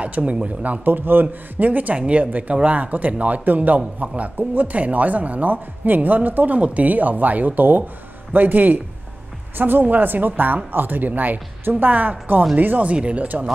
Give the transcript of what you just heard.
Cho mình một hiệu năng tốt hơn. Những cái trải nghiệm về camera có thể nói tương đồng hoặc là cũng có thể nói rằng là nó nhỉnh hơn, nó tốt hơn một tí ở vài yếu tố. Vậy thì Samsung Galaxy Note 8 ở thời điểm này chúng ta còn lý do gì để lựa chọn nó?